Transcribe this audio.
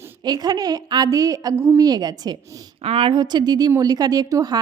এখানে আদি ঘুমিয়ে গেছে, আর হচ্ছে দিদি মল্লিকা দিয়ে একটু।